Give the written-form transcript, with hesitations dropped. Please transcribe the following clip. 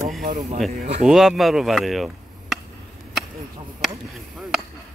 오한마로 말해요. 오한마로 말해요. 잡을까요?